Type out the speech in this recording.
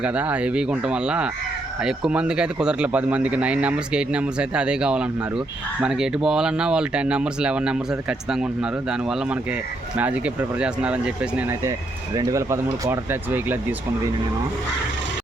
కదా, హెవీగా ఉండటం వల్ల ఎక్కువ మందికి అయితే కుదరట్లేదు. 10 మందికి 9 నెంబర్స్కి 8 నెంబర్స్ అయితే అదే కావాలంటున్నారు. మనకి ఎటు పోవాలన్నా వాళ్ళు 10 నెంబర్స్ 11 నెంబర్స్ అయితే ఖచ్చితంగా ఉంటున్నారు. దానివల్ల మనకి మ్యాజికే ప్రిఫర్ చేస్తున్నారని చెప్పేసి నేనైతే 2013 quarter tax vehicle అయితే తీసుకున్నది దీన్ని నేను.